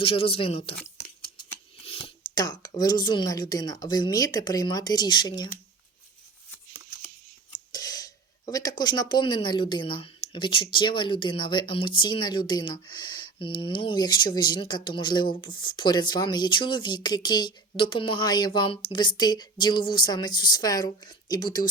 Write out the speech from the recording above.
Дуже розвинута. Так, ви розумна людина, ви вмієте приймати рішення. Ви також наповнена людина, ви чуттєва людина, ви емоційна людина. Ну, якщо ви жінка, то, можливо, поряд з вами є чоловік, який допомагає вам вести ділову саме цю сферу і бути.